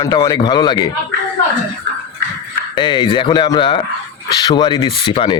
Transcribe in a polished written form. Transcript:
পানটা অনেক ভালো লাগে। এই যে এখন আমরা সুপারি দিচ্ছি পানে।